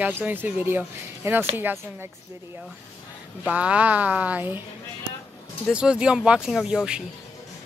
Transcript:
Guys for this video, and I'll see you guys in the next video. Bye. This was the unboxing of Yoshi.